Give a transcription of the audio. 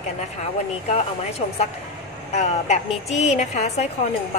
กันนะคะ วันนี้ก็เอามาให้ชมสัก แบบมีจี้นะคะสร้อยคอ1บ